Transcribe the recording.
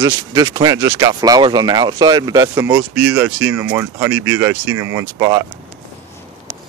This plant just got flowers on the outside, but that's the most bees I've seen in one, honeybees I've seen in one spot.